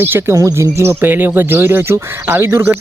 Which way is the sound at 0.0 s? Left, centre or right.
Right.